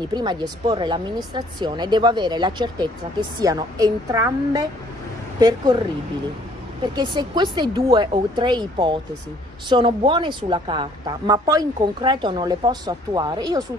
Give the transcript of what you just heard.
Prima di esporre l'amministrazione devo avere la certezza che siano entrambe percorribili, perché se queste due o tre ipotesi sono buone sulla carta, ma poi in concreto non le posso attuare, io sul